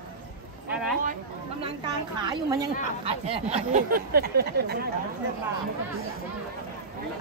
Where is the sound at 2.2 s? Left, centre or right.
Centre; by 4.7 s right.